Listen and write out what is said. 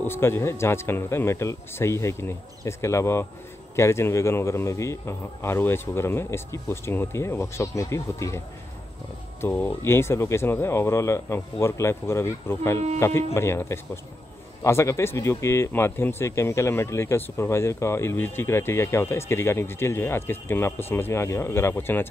उसका जो है जांच करना रहता है, मेटल सही है कि नहीं। इसके अलावा carriage and wagon वगैरह में भी ROH वगैरह में इसकी पोस्टिंग होती है, वर्कशॉप में भी होती है। तो यही सब लोकेशन होता है। Overall work life वगैरह भी प्रोफाइल काफ़ी बढ़िया रहता है इस पोस्ट का। आशा करते हैं इस वीडियो के माध्यम से chemical and metallurgical supervisor का एलिजिबिलिटी क्राइटेरिया क्या होता है, इसके रिगार्डिंग डिटेल जो है आज के इस वीडियो में आपको समझ में आ गया। अगर आपको चैनल।